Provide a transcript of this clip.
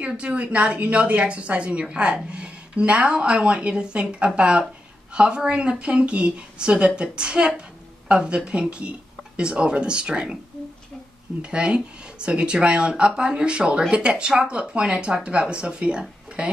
You're doing, now that you know the exercise in your head, now I want you to think about hovering the pinky so that the tip of the pinky is over the string. Okay, so get your violin up on your shoulder. Get that chocolate point I talked about with Sophia. Okay.